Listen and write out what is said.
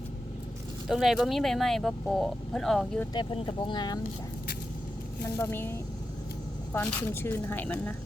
ตรงใดบ่มีใบไม้บ่โปะเพิ่นออกอยู่แต่เพิ่นก็บ่งามจ้ะ มันบ่มีความชุ่มชื้นให้มันนะ